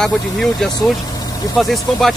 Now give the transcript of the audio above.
Água de rio, de açude, e fazer esse combate.